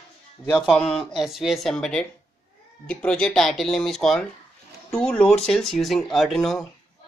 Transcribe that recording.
We are from SVS Embedded. The project title name is called Two Load Cells Using Arduino.